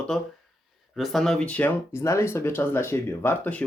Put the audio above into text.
To, zastanowić się i znaleźć sobie czas dla siebie. Warto się